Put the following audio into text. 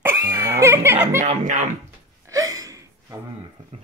Yum, yum, yum.